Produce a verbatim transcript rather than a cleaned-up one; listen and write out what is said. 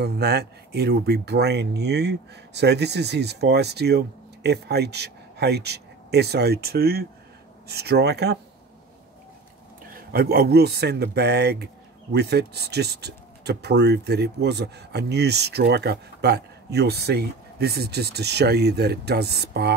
Than that, it'll be brand new. So this is his Firesteel F H H S O two striker. I, I will send the bag with it just to prove that it was a, a new striker, but you'll see this is just to show you that it does spark.